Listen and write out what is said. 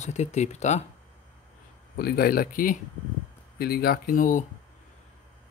Tape, tá? Vou ligar ele aqui e ligar aqui no.